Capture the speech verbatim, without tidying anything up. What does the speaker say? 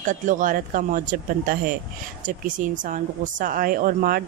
कत्ल गारत का मूजिब बनता है। जब किसी इंसान को गुस्सा आए और मार।